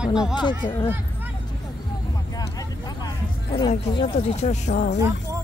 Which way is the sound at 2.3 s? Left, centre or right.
Centre.